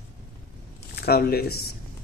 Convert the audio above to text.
Cables.